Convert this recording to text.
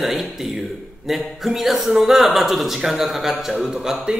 ないっていうね、踏み出すのが、まあちょっと時間がかかっちゃうとかってい